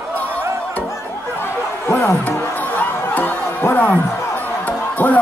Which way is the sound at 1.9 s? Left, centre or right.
Left.